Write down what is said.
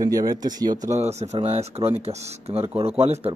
Diabetes y otras enfermedades crónicas, que no recuerdo cuáles, pero.